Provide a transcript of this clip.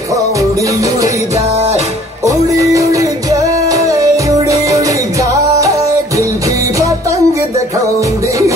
उड़ी उड़ी जाए, उड़ी उड़ी जाए, उड़ी उड़ी जाए, दिल की पतंग देखो उड़ी।